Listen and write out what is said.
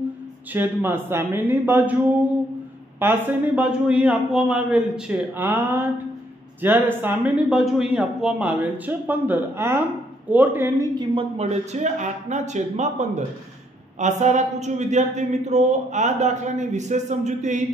છેદમાં સામેની બાજુ. પાસેની બાજુ અહીં આપવામાં આવેલ છે 8, જ્યારે સામેની બાજુ અહીં આપવામાં આવેલ છે 15. આમ કોટ એની કિંમત મળે છે 8ના છેદમાં 15. આશા રાખું છું વિદ્યાર્થી મિત્રો, આ દાખલાની વિશેષ સમજૂતી અહીં.